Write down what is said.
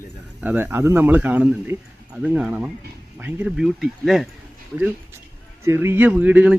അതെ, അതും നമ്മൾ കാണുന്നുണ്ട്, അതും കാണണം. ഭയങ്കര ബ്യൂട്ടി അല്ലേ? ഒരു ചെറിയ വീടുകളും.